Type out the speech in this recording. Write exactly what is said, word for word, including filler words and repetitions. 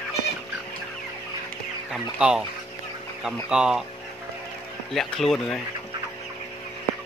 កម្មករកម្មករលាក់ខ្លួនហ្នឹង។